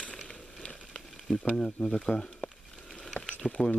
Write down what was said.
Непонятная такая штуковина.